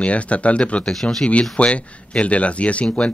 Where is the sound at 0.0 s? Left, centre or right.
Left.